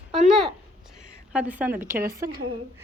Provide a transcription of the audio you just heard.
Anne. Hadi sen de bir kere sık.